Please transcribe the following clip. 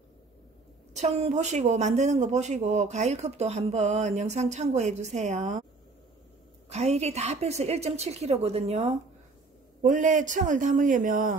청 보시고 만드는 거 보시고 과일컵도 한번 영상 참고해 주세요. 과일이 다 합해서 1.7kg 거든요. 원래 청을 담으려면